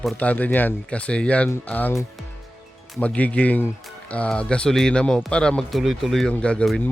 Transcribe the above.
Importante niyan kasi yan ang magiging gasolina mo para magtuloy-tuloy yung gagawin mo.